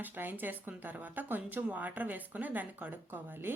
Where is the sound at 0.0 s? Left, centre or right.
Right.